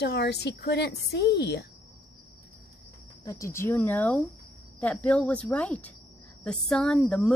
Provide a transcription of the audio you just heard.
Stars he couldn't see. But did you know that Bill was right? The sun, the moon,